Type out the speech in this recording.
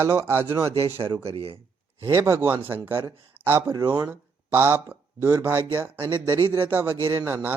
ચાલો આજનો અધ્યાય શરૂ કરીએ. હે ભગવાન શંકર, આપ ઋણ, પાપ, દુર્ભાગ્ય અને દરિદ્રતા વગેરેના નાશ